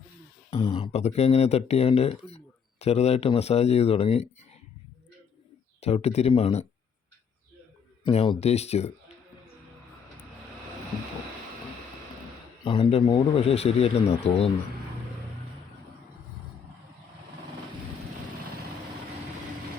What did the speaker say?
പതുക്കെ ഇങ്ങനെ തട്ടി അവന്റെ ചെറുതായിട്ട് മസാജ് ചെയ്ത് തുടങ്ങി. ചവിട്ടിത്തിരുമാണ് ഞാൻ ഉദ്ദേശിച്ചത്. അവന്റെ മൂഡ് പക്ഷേ ശരിയല്ലെന്നാണ് തോന്നുന്നത്.